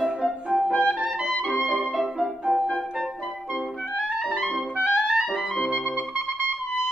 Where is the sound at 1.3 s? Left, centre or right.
Centre.